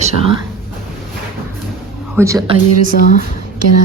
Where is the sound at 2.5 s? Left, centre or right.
Left.